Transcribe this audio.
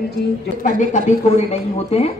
जी जो पन्ने कभी कोरे नहीं होते हैं।